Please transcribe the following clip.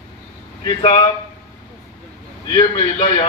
कि साहब ये महिला यहाँ।